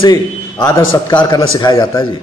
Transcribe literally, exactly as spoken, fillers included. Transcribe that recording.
से आदर सत्कार करना सिखाया जाता है जी।